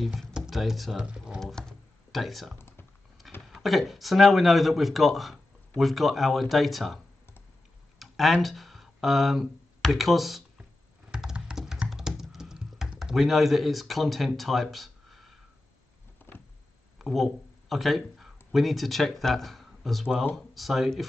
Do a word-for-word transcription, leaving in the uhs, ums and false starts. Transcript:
Data of data. Okay, so now we know that we've got we've got our data, and um, because we know that it's content types, well, okay, we need to check that as well. So if